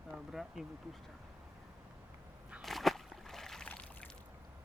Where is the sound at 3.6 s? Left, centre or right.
Centre.